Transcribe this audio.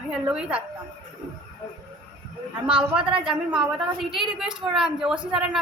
আমি এর লগেই থাকতাম। আর মা বাবা তারা, আমি মা বাবার কাছে এটাই রিকোয়েস্ট করলাম যে ওসি স্যারের নামে।